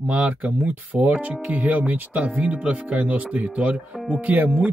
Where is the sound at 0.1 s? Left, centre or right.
Right.